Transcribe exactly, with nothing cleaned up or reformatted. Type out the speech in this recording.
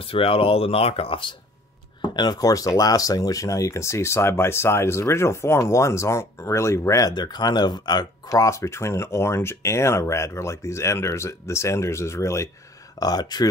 Throughout all the knockoffs. And of course, the last thing, which now you can see side by side, is the original four in ones aren't really red. They're kind of a cross between an orange and a red, where like these Enders, this Enders is really uh, true.